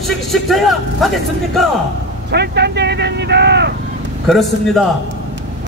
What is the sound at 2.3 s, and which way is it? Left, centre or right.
Vehicle, right.